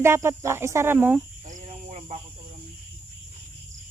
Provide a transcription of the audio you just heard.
Dapat pa, isara mo. Ay, ang walang bakot walang.